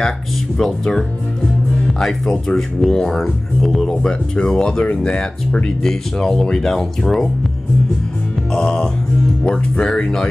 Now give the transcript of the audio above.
X filter. Eye filter's worn a little bit too. Other than that, it's pretty decent all the way down through. Works very nice.